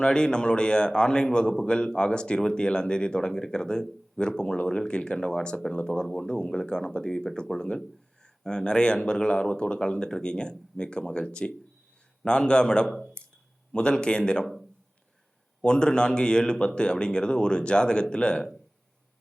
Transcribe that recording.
முன்னாடி நம்மளுடைய ஆன்லைன் வகுப்புகள் ஆகஸ்ட் 27ஆம் தேதி தொடங்கியிருக்கிறது. விருப்பம் உள்ளவர்கள் கீழ்கண்ட வாட்ஸ்அப் எண்ணில் தொடர்பு கொண்டு உங்களுக்கான பதிவை பெற்றுக்கொள்ளுங்கள். நிறைய அன்பர்கள் ஆர்வத்தோடு கலந்துட்டு இருக்கீங்க, மிக்க மகிழ்ச்சி. நான்காம் இடம் முதல் கேந்திரம் 1 4 7 10 அப்படிங்கிறது ஒரு ஜாதகத்தில்.